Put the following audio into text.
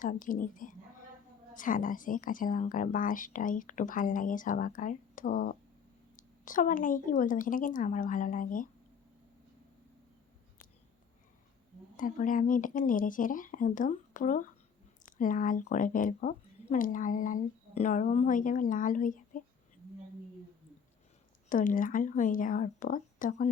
সব জিনিসে স্বাদ আসে। কাঁচা লঙ্কার বাসটাই একটু ভালো লাগে সবাকার, তো সবার লাগে কি বলতে পারছি না, কিন্তু আমার ভালো লাগে। তারপরে আমি এটাকে নেড়ে চেড়ে একদম পুরো লাল করে ফেলবো, মানে লাল লাল নরম হয়ে যাবে, লাল হয়ে যাবে। তো লাল হয়ে যাওয়ার পর তখন।